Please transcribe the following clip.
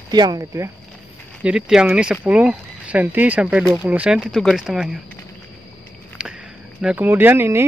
tiang gitu ya. Jadi tiang ini 10 cm sampai 20 cm itu garis tengahnya. Nah, kemudian ini